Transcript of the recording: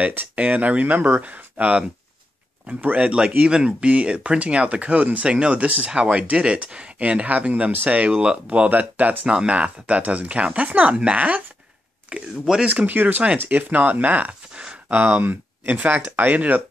And I remember like even printing out the code and saying, no, this is how I did it, and having them say, well, that's not math. That doesn't count. That's not math? What is computer science if not math? In fact, I ended up